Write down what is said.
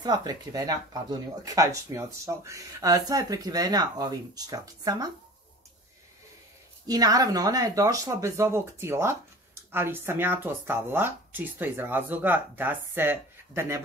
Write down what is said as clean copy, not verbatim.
Sva prekrivena, pardon, kajš mi je otišao, sva je prekrivena ovim šljokicama. I naravno, ona je došla bez ovog tila, ali sam ja to stavila čisto iz razloga da ne